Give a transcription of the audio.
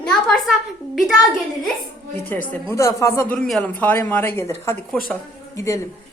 Ne yaparsa bir daha geliriz. Biterse. Burada fazla durmayalım. Fare mare gelir. Hadi koşalım. Gidelim.